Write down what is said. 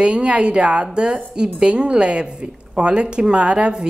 Bem airada e bem leve. Olha que maravilha.